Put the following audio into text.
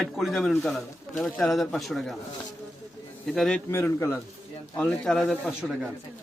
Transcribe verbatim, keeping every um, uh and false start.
কলিজা maroon colour, এটা চার হাজার পাঁচশো টাকা। এটা red maroon colour, only চার হাজার পাঁচশো টাকা।